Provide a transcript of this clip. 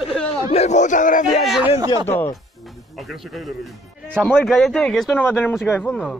¡De puta gracia! ¡Silencio todos! Aunque no se caiga, le reviento. Samuel, cállate, que esto no va a tener música de fondo.